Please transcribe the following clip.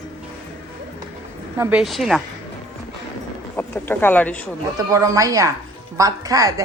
না বেশি না, প্রত্যেকটা কালারই সুন্দর। এত বড় মাইয়া ভাত খায়।